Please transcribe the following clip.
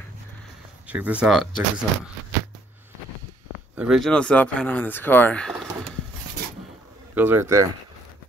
Check this out, check this out. The original cell panel on this car goes right there.